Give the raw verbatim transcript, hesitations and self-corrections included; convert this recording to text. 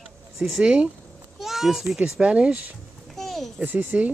Cece? Yes. You speak Spanish? Sí. Cece?